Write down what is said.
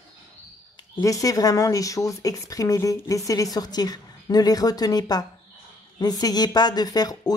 Laissez vraiment les choses, exprimez-les, laissez-les sortir. Ne les retenez pas. N'essayez pas de faire